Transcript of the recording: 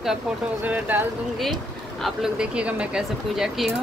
का फोटो वगैरह डाल दूँगी, आप लोग देखिएगा मैं कैसे पूजा की हूँ।